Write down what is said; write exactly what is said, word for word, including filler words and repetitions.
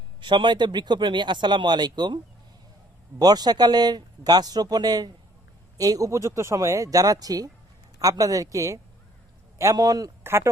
সম্মানিত বৃক্ষপ্রেমী, আসসালামু আলাইকুম। বর্ষাকালের গাছ রোপণের এই উপযুক্ত সময়ে জানাচ্ছি আপনাদেরকে এমন খাটো।